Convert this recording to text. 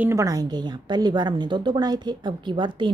बनाएंगे यहाँ। पहली बार हमने दो दो बनाए थे, अब की बार तीन।